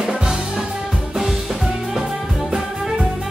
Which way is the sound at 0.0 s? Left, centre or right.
Centre.